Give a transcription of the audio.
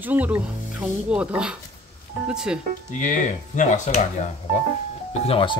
이중으로 견고하다. 그치? 이게 그냥 와셔가 아니야. 봐봐. 그냥 와셔.